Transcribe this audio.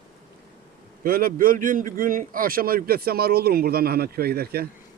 Böyle böldüğüm bir gün akşama yükletsem ağır olur mu buradan Ahmetköy'e giderken?